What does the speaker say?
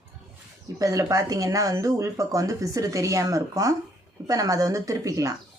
இப்போ இதில் பார்த்தீங்கன்னா வந்து உள்பக்கம் வந்து பிசுறு தெரியாமல் இருக்கும். இப்போ நம்ம அதை வந்து திருப்பிக்கலாம்.